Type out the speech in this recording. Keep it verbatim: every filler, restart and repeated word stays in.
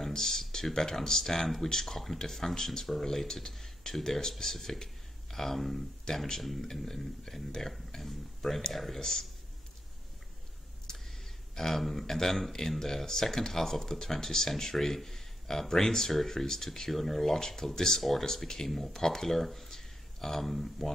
To better understand which cognitive functions were related to their specific um, damage in, in, in, in their in brain areas. Um, and then in the second half of the twentieth century, uh, brain surgeries to cure neurological disorders became more popular. Um, one